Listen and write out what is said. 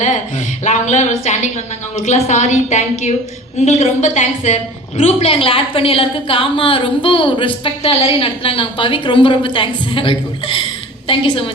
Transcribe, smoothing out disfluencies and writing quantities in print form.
இல்லை, அவங்களாம் ஸ்டாண்டிங்ல வந்தாங்க. அவங்களுக்குலாம் sorry, thank you. உங்களுக்கு ரொம்ப thanks sir. குரூப்பில் எங்களை ஆட் பண்ணி எல்லாருக்கும் காமா ரொம்ப ரெஸ்பெக்டாக எல்லாரையும் நடத்துனாங்க. அவங்க பவிக்கு ரொம்ப ரொம்ப thanks sir. Thank you. Thank you so much.